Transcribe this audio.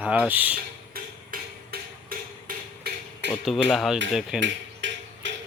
হাঁস, কতগুলা হাঁস দেখেন।